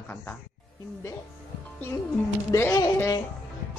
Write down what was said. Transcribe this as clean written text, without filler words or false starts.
Kanta? Hindi. Hindi.